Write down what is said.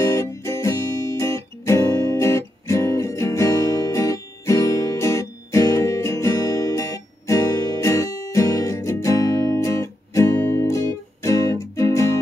(no speech)